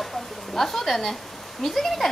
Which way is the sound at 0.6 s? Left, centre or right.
Centre.